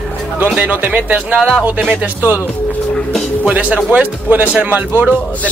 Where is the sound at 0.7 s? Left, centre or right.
Right.